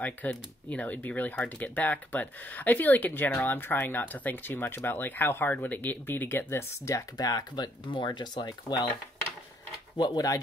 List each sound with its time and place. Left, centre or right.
0.0 s speech: centre; by 7.1 s left
7.2 s speech: left
9.9 s speech: left